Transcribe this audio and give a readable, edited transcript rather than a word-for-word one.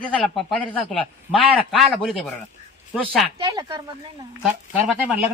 दिवसाला 15 दिवसाला तुला मायरा काला बोलते बरं, तूच सांग. त्याला करमत नाही ना. करमत नाही म्हणलं.